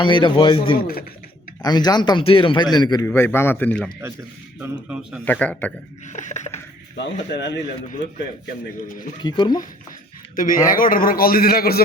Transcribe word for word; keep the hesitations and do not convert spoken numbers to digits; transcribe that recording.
আমি এটা ভয়েস দিব। আমি জানতাম তুই এরকম ফাইজলামি করবি ভাই। বামাতে নিলাম। আচ্ছা, কোনো সমস্যা নেই। টাকা টাকা। বাম হাতে না নিলে আপনি ব্লক কেমনে করবেন? কি করবো? তুমি এগারোটার পর কল দিতে না করছো।